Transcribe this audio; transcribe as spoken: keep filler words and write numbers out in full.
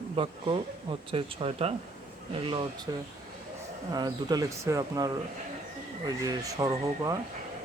বাক্য হচ্ছে ছয়টা। এগুলো হচ্ছে দুটা লিখছে আপনার ওই যে সরহবা।